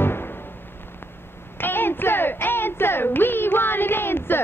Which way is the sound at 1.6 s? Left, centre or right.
Left.